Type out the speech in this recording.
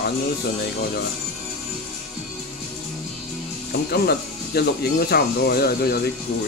都順利過咗啦。咁今日嘅錄影都差唔多啦，因為都有啲攰。